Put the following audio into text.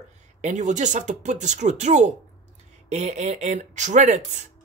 And you will just have to put the screw through and thread it.